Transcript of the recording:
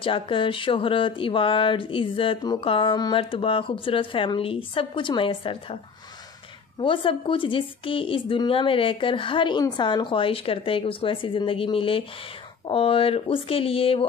चाकर, शोहरत, अवार्ड, इज़्ज़त, मुकाम, मर्तबा, खूबसूरत फैमिली, सब कुछ मयस्सर था। वो सब कुछ जिसकी इस दुनिया में रहकर हर इंसान ख्वाहिश करता है कि उसको ऐसी ज़िंदगी मिले और उसके लिए वो।